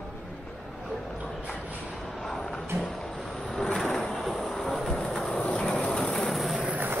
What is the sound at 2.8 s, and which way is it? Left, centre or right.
Vehicle, centre.